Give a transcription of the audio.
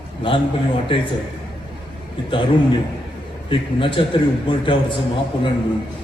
लहानपणी वाटायचं की तारुण्य हे कुणाच्या तरी उंबरठ्यावरचं माप ओलांडून.